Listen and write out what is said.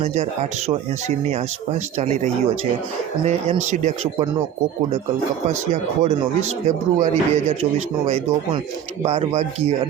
880ની આસપાસ ચાલી રહ્યો છે. અને એનસીડેક્સ ઉપરનો કોકુડકલ કપાસિયા ખોળનો 20 ફેબ્રુઆરી 2024નો વાયદો પણ 12 વાગ્યે.